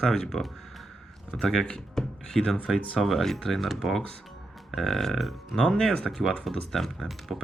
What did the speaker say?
Bo no tak jak Hidden Fatesowy Elite Trainer Box, no on nie jest taki łatwo dostępny. Po